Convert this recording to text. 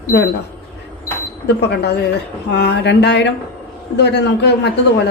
ഇത് കണ്ടോ, ഇതിപ്പോൾ കണ്ടോ, അത് 2000 ഇതുവരെ നമുക്ക് മറ്റതുപോലെ.